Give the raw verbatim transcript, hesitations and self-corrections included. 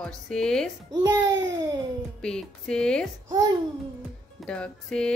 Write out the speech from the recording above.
Horses. No. Pig says. Horn. Duck says.